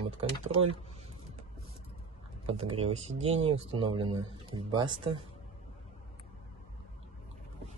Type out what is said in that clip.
Климат-контроль, подогревы сидений, установлена вибаста.